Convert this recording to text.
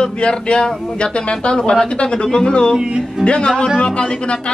Biar dia jatuhin mental lu, padahal kita ngedukung lu. Dia nggak mau dua kali kena.